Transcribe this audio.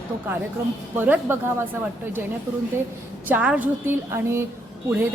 तो कार्यक्रम परत बघावा असं वाटतं, जेणेकरून ते चार्ज होतील आणि पुढे.